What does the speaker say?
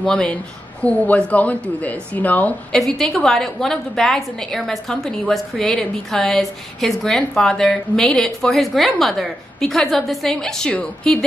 Woman who was going through this, you know? If you think about it, one of the bags in the Hermès company was created because his grandfather made it for his grandmother because of the same issue. He